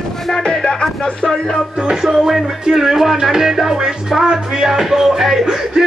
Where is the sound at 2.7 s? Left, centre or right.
Centre.